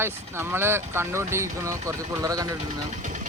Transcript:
നമ്മൾ കണ്ടുകൊണ്ടിരിക്കുന്നു, കുറച്ച് പിള്ളേരെ കണ്ടിട്ടുണ്ട്.